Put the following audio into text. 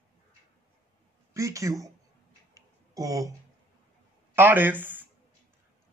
PQ O RS।